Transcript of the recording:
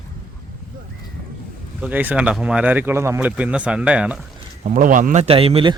അപ്പോൾ ഗൈസ് കണ്ടോ, അപ്പോൾ മാരാരിക്കുളം നമ്മളിപ്പോൾ ഇന്ന് സൺഡേ ആണ്. നമ്മൾ വന്ന ടൈമിൽ